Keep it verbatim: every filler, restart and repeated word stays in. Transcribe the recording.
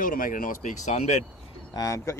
To make it a nice big sunbed. Um, got